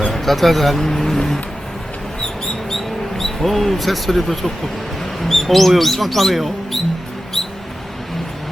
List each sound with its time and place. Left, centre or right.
0.1 s speech: centre
2.2 s bird: centre
5.2 s speech: centre